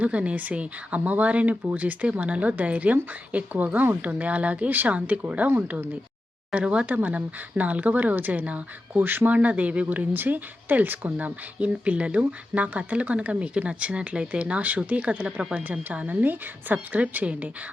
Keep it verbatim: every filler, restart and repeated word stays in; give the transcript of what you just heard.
అందుకనేసి అమ్మవారిని పూజిస్తే మనలో ధైర్యం ఎక్కువగా ఉంటుంది, అలాగే శాంతి కూడా ఉంటుంది. తరువాత మనం నాలుగవ రోజైన కూష్మాండదేవి గురించి తెలుసుకుందాం. ఇన్ పిల్లలు, నా కథలు కనుక మీకు నచ్చినట్లయితే నా శృతి కథల ప్రపంచం ఛానల్ని సబ్స్క్రైబ్ చేయండి.